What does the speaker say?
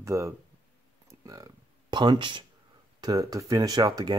punch to finish out the game.